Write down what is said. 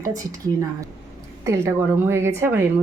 ছিটকিয়ে না। তেলটা গরম হয়ে গেছে, আবার এর মধ্যে।